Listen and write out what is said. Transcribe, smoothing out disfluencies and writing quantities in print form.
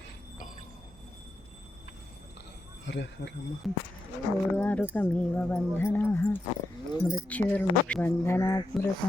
హర హర. ఉర్వారుకమివ బంధనాః మృత్యుర్బంధనాత్మృత.